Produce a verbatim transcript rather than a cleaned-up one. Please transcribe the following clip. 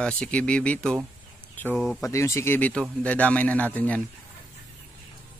C K B B two. So pati yung C K B two, dadamay na natin yan.